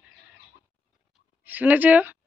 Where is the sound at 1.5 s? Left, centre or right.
Right.